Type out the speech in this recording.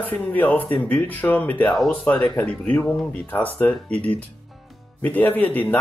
Finden wir auf dem Bildschirm mit der Auswahl der Kalibrierungen die Taste Edit, mit der wir den